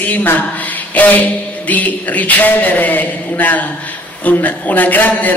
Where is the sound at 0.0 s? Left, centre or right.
Left.